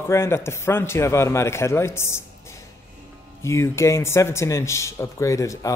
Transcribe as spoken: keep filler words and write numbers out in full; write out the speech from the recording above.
Around at the front you have automatic headlights. You gain seventeen inch upgraded